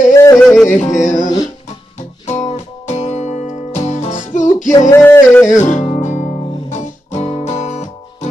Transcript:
Spooky.